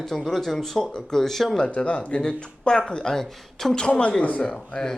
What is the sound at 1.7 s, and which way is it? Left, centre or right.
Speech, left.